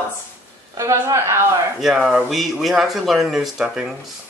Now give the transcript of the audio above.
It was an hour. Yeah, we had to learn new steppings.